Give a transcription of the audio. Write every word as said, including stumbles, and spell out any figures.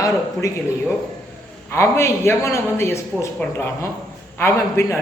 யாரை பிடிக்கலையோ அவன் எவனை வந்து எக்ஸ்போஸ் பண்ணுறானோ அவன் பின்.